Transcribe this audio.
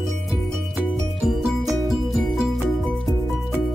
(no speech)